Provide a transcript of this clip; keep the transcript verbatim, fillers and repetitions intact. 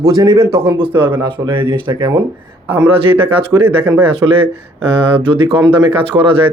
বুঝে নেবেন, তখন বুঝতে পারবেন আসলে এই জিনিসটা কেমন। আমরা যে এটা কাজ করি, দেখেন ভাই, আসলে যদি কম দামে কাজ করা যায়।